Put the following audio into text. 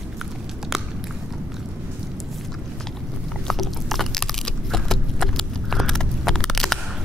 (no speech)